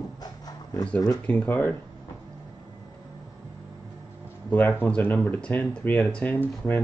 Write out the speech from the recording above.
There's the Ripken card. Black ones are numbered to 10, 3 out of 10.